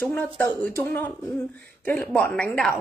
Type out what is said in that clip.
Chúng nó, cái bọn lãnh đạo.